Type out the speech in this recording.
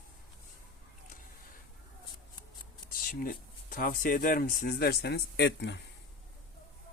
Şimdi tavsiye eder misiniz derseniz etmem.